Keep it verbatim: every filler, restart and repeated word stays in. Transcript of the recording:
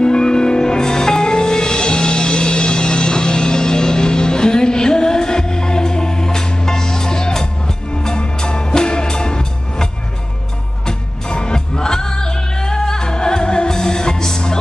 At last, my love's